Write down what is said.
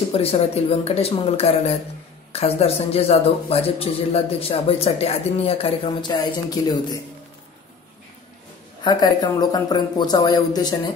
परिसरातील व्यंकटेश मंगल कार्यालयात खासदार संजय जाधव, भाजपचे जिल्हाध्यक्ष अभय चाटे आदींनी या कार्यक्रमाचे आयोजन केले होते. हा कार्यक्रम लोकांपर्यंत पोहोचावा या उद्देशाने.